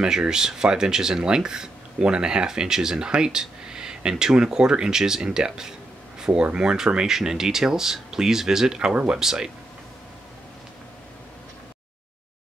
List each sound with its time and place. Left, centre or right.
0.0 s speech: centre
6.1 s a sound: centre
6.4 s speech: centre
9.2 s speech: centre